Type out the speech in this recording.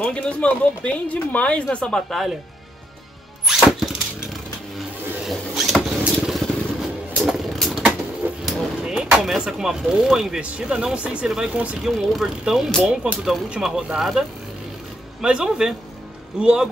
Longinus mandou bem demais nessa batalha. Ok, começa com uma boa investida. Não sei se ele vai conseguir um over tão bom quanto da última rodada, mas vamos ver. Logo